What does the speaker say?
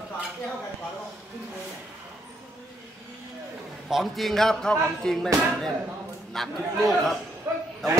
ของจริงครับเข้าของจริงไม่ของเล่นหนักทุกลูกครับ แต่